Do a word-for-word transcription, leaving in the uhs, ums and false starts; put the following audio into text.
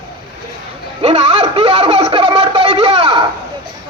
ನೀನು ಆರತಿ ಯಾರಿಗೋಸ್ಕರ ಮಾಡ್ತಾ ಇದೀಯಾ?